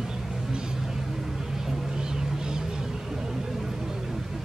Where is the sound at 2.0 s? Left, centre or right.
Centre.